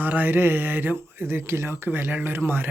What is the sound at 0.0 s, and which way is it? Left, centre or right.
Speech, right.